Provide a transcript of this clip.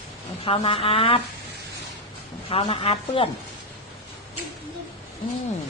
รองเท้านาอาร์ต รองเท้านาอาร์ตเปื้อน